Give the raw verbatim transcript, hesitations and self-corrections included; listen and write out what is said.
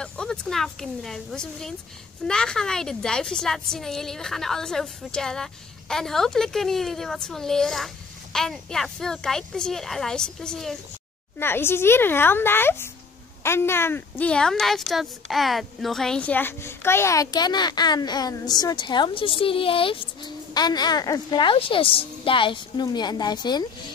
Op het kanaal van Kinderen Boezemvriend. Vandaag gaan wij de duifjes laten zien aan jullie. We gaan er alles over vertellen. En hopelijk kunnen jullie er wat van leren. En ja, veel kijkplezier en luisterplezier. Nou, je ziet hier een helmduif. En um, die helmduif, dat, uh, nog eentje, kan je herkennen aan een soort helmtjes die hij heeft. En uh, een vrouwtjesduif noem je een duivin.